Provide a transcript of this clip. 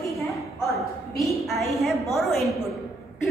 है और BI है बोरो इनपुट।